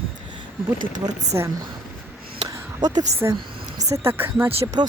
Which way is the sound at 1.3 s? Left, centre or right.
Right.